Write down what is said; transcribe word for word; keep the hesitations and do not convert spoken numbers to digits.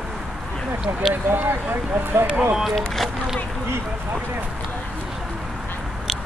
Next one, Gary. That's tough road, kid.